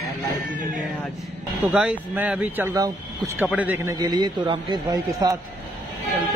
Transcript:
Light भी नहीं है आज। तो गाइस मैं अभी चल रहा हूँ कुछ कपड़े देखने के लिए, तो रामकेश भाई के साथ।